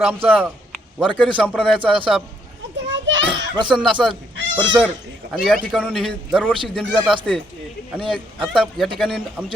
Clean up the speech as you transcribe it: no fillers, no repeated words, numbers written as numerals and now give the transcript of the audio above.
आमचा वारकरी संप्रदायाचा असा प्रसन्न असा परिसर आणि या ठिकाणून ही दरवर्षी दिंडी जात असते आणि आता या ठिकाणी आमचे.